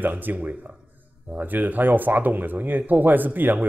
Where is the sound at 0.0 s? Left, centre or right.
Right.